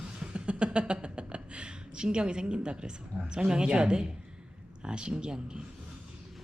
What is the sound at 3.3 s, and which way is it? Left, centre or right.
Speech, right.